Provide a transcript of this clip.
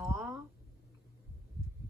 Có.